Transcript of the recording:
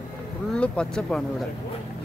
Full പച്ചപ്പാണ് ഇവിടെ.